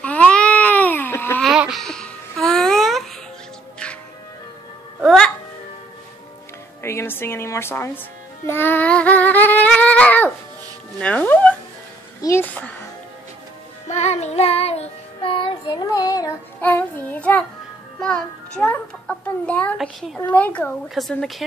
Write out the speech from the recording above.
What? Are you going to sing any more songs? No. No? You song. Mommy, mommy, mommy's in the middle. And you jump. Mom, jump up and down. I can't. And wiggle. Because then the camera.